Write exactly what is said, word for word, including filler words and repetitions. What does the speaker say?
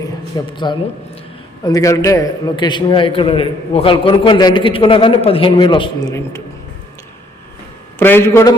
చెప్తాను. ఎందుకంటే లొకేషన్గా ఇక్కడ ఒకళ్ళు కొనుక్కొని రెంట్కి ఇచ్చుకున్నా కానీ పదిహేను వేలు వస్తుంది రెంట్. ప్రైస్ కూడా.